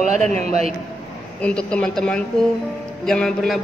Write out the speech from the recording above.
Tauladan yang baik. Untuk teman-temanku, jangan pernah.